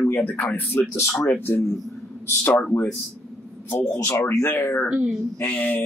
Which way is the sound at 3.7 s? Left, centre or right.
Left.